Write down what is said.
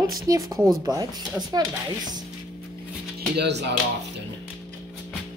Don't sniff Cole's butt. That's not nice. He does that often.